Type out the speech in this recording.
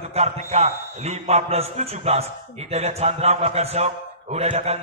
Kartika 15-17. Kita lihat Chandra melakukan serve. Udah dilakukan.